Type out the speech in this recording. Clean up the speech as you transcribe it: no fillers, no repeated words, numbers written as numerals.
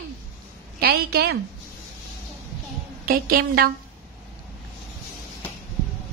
Cây kem. Cây kem đâu?